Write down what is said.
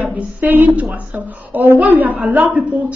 Have been saying to ourselves or what we have allowed people.